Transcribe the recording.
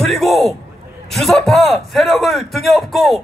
그리고 주사파 세력을 등에 업고.